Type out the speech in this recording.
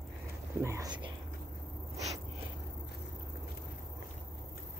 The mask.